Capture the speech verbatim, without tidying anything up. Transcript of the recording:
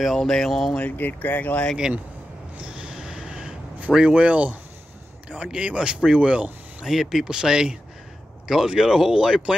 All day long, let's get crack-lacking. Free will. God gave us free will. I hear people say, God's got a whole life plan.